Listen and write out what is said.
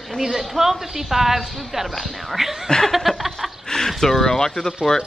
It leaves at 12:55, so we've got about an hour. So we're going to walk to the port.